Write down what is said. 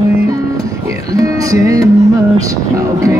It looked much.